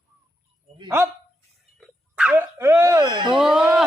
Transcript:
Up.